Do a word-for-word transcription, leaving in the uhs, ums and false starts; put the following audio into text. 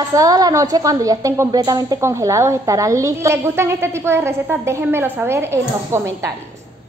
Pasada la noche, cuando ya estén completamente congelados, estarán listos. Si les gustan este tipo de recetas, déjenmelo saber en los comentarios.